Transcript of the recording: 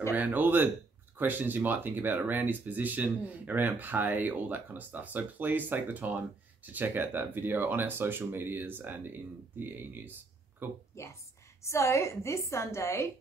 Around all the questions you might think about around his position, around pay, all that kind of stuff. So please take the time to check out that video on our social medias and in the eNews. Cool. Yes. So this Sunday,